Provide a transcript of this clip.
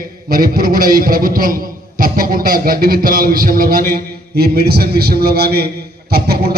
మరి ఇప్పుడు కూడా ఈ ప్రభుత్వం తప్పకుండా గడ్డి విత్తనాల విషయంలో కానీ, ఈ మెడిసిన్ విషయంలో కానీ తప్పకుండా.